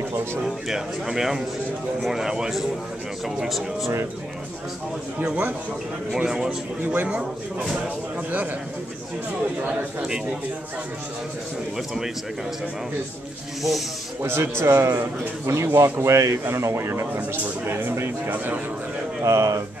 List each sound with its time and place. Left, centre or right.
0.1 s a sound: right
0.7 s speech: centre
3.4 s speech: centre
6.1 s a man's voice: centre
13.6 s speech: centre
14.2 s a man's voice: right
18.3 s a man's voice: right
19.2 s speech: right